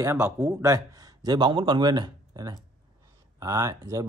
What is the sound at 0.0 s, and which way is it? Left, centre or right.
A man's voice, centre.